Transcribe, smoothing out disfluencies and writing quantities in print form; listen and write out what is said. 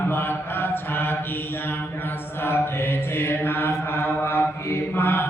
vaḍḍhajātiyaṃ. Yassa tejena dāvaggi